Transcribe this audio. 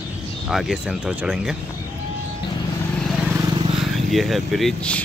आगे से हम थोड़ा चढ़ेंगे। ये है ब्रिज।